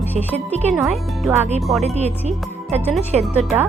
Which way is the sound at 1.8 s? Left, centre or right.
Right.